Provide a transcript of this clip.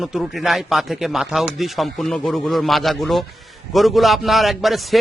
ত্রুটি নাই, পা থেকে মাথা অবধি সম্পূর্ণ গরুগুলোর মাজাগুলো, গরুগুলো আপনার একবারে।